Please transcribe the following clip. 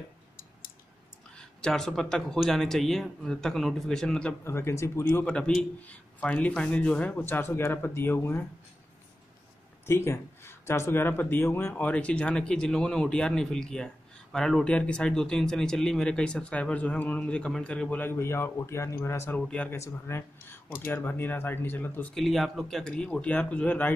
400 पद तक हो जाने चाहिए जब तक नोटिफिकेशन मतलब वैकेंसी पूरी हो। बट अभी फाइनली जो है वो 411 पद दिए हुए हैं, ठीक है, 411 पद दिए हुए हैं। और एक चीज़ ध्यान रखिए, जिन लोगों ने OTR नहीं फिल किया है, बहरहाल OTR की साइट 2-3 दिन से नहीं चल रही। मेरे कई सब्सक्राइबर जो हैं उन्होंने मुझे कमेंट करके बोला कि भैया OTR नहीं भरा सर, OTR कैसे भर रहे हैं, OTR भर नहीं रहा, साइट नहीं चल रहा। तो उसके लिए आप लोग क्या करिए, OTR को जो है राइट।